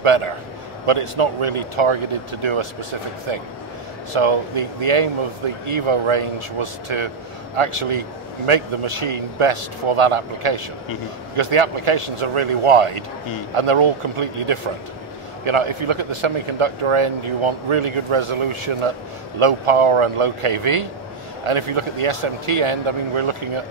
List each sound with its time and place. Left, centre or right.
0.0 s speech: right